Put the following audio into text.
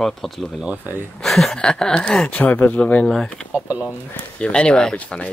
Tripod's loving life, eh? Tripod's loving life. Hop along. Anyway.